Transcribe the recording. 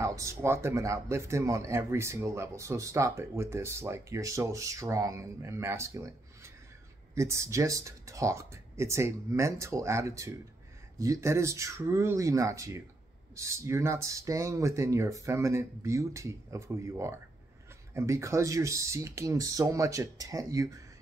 Out squat them and outlift them on every single level. So stop it with this, like you're so strong and masculine. It's just talk. It's a mental attitude. That is truly not you. You're not staying within your feminine beauty of who you are. And because you're seeking so much attention,